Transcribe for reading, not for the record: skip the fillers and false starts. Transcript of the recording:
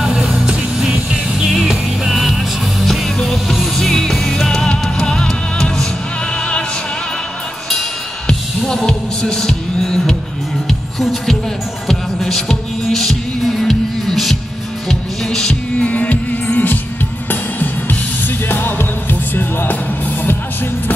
City nevnímáš, život užíváš. Hlavou se stíny honí, chuť krve, prahneš po ní, šílíš, po mně šílíš. Jsi ďáblem posedlá a vášeň tvá.